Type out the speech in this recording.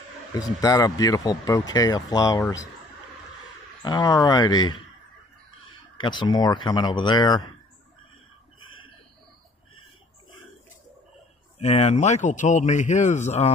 Isn't that a beautiful bouquet of flowers? Alrighty. Got some more coming over there. And Michael told me his